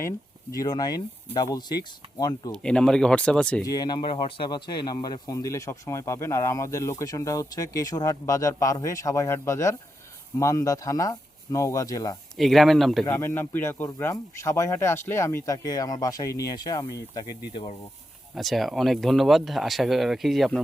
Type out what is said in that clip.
9096612। এই নাম্বারে কি হোয়াটসঅ্যাপ আছে? জি, এই নাম্বারে হোয়াটসঅ্যাপ আছে, এই নাম্বারে ফোন দিলে সব সময় পাবেন। আর আমাদের লোকেশনটা হচ্ছে কেশরহাট বাজার পার হয়ে সাবাইহাট বাজার, মান্দা থানা, নওগাঁ জেলা। এই গ্রামের নামটা কি? গ্রামের নাম পিড়াকোর গ্রাম। সাবাইহাটে আসলে আমি তাকে আমার বাসায় নিয়ে এসে আমি তাকে দিতে পারবো। আচ্ছা, অনেক ধন্যবাদ। আশা রাখি যে আপনার।